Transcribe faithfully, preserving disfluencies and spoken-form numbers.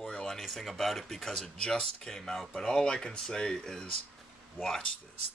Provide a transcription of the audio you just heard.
Spoil anything about it because it just came out, but all I can say is watch this.